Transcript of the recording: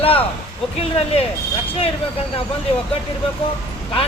ಎಲ್ಲ ವಕೀಲರಲ್ಲಿ ರಕ್ಷಣೆ ಇರಬೇಕಂತ ನಾವು ಬಂದು ಒಗ್ಗಟ್ಟಿರಬೇಕು.